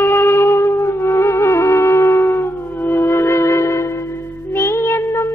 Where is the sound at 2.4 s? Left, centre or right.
Left.